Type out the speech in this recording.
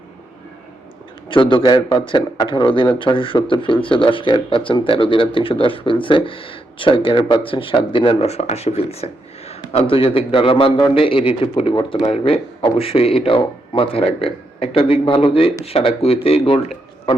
14 carat পাচ্ছেন 18 দিনার 670 ফিলসে, 10 carat পাচ্ছেন 13 দিনার 310 ফিলসে, 6 carat পাচ্ছেন 7 দিনার 980 ফিলসে। আন্তর্জাতিক ডলার মানদণ্ডে এই রেটে পরিবর্তন আসবে, অবশ্যই এটাও মাথায় রাখবেন। একটা দিক ভালো যে সারা কুয়েতে গোল্ড।